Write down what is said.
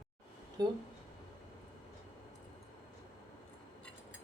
ठेवू.